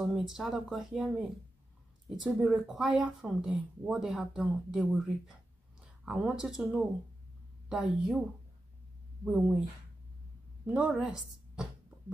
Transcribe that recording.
Submit. Child of God, hear me. It will be required from them what they have done, they will reap. I want you to know that you will win. No rest.